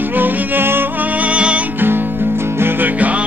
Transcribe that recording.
Roll along with a